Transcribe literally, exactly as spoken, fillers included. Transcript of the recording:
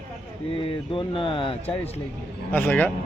ते दोन चाळीस ला. असं का?